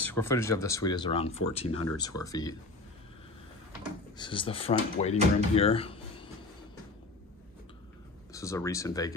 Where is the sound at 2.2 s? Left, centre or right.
Centre.